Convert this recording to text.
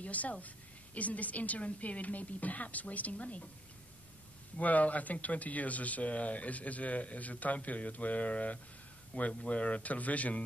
Yourself, isn't this interim period maybe perhaps wasting money? Well, I think 20 years is a time period where television.